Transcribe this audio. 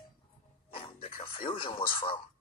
And the confusion was from